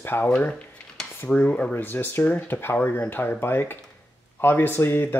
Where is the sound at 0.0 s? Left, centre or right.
Left.